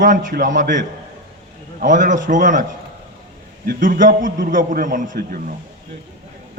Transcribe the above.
Slogan ছিল আমাদের একটা স্লোগান আছে যে দুর্গাপুর দুর্গাপুরের মানুষের জন্য।